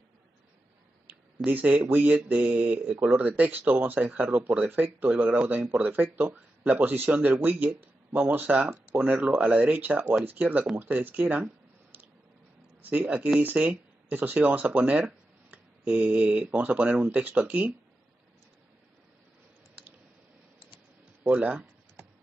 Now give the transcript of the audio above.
Dice widget de color de texto, vamos a dejarlo por defecto, el background también por defecto. La posición del widget, vamos a ponerlo a la derecha o a la izquierda, como ustedes quieran. ¿Sí? Aquí dice, esto sí vamos a poner un texto aquí. Hola.